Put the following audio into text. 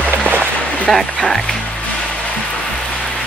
Backpack.